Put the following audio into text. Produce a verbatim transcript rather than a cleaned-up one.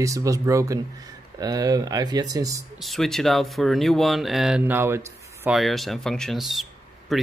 Least it was broken. Uh, I've yet since switched it out for a new one, and now it fires and functions pretty.